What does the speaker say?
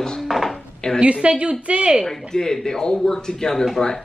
And you said you did. I did. They all work together, but